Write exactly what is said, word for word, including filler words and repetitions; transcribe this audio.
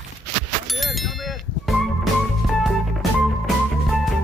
Come here, come here.